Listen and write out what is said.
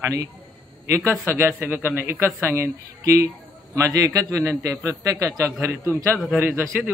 आणि एकच सगळ्या सेवेकरांना एकच सांगेन की माझी एकच विनंती आहे, प्रत्येकाच्या घरी तुमच्याच घरी जशी.